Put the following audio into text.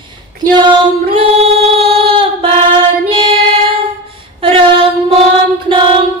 ខ្ញុំរស់បើអ្នករឹងមាំក្នុង។